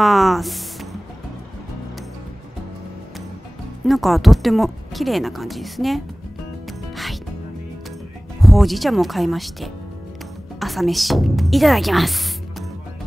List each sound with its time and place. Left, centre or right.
0.0 s speech: centre
3.8 s speech: centre
8.4 s a woman's voice: centre